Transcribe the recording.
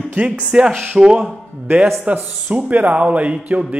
O que que você achou desta super aula aí que eu dei?